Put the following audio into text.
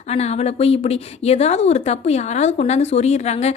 ஆனால் அவளை போய் இப்படி ஏதாவது ஒரு தப்பு யாராவது கொண்டாந்து சொறிடுறாங்க.